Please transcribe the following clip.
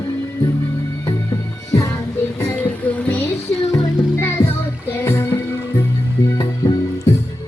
ശാന്തി നൽകുമേശുണ്ടതോർക്കണം.